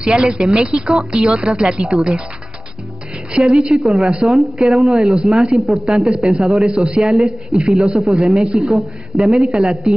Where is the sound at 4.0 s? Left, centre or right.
Centre.